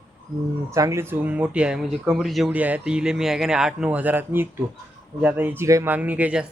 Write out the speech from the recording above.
चांगलीच मोठी आहे, म्हणजे कमरी जेवढी आहे. तर इले मी आहे का नाही 8-9 हजारात निघतो. म्हणजे आता याची काही मागणी काही जास्त.